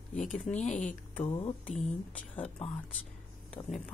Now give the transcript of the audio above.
ये कितनी है, 1 2 3 4 5, तो अपने।